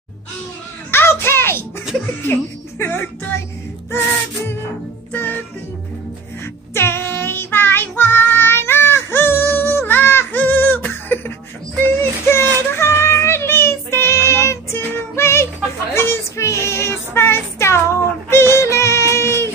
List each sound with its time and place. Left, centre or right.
0.9 s music: left
2.2 s child singing: left
5.1 s music: left
6.7 s child singing: left
11.8 s music: left
15.9 s child singing: left
18.3 s yodeling: left